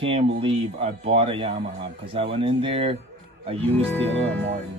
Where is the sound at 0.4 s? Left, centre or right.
Centre.